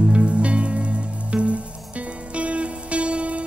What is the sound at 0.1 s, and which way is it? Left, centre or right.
Music, right.